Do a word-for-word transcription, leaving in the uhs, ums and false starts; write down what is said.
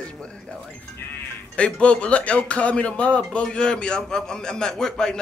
I got life. Hey, bro, but look, yo, call me tomorrow, bro. You heard me? I'm, I'm, I'm at work right now.